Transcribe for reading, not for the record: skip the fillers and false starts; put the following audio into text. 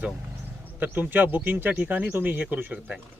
जाऊन. तर तुमच्या बुकिंगच्या ठिकाणी तुम्ही हे करू शकताय.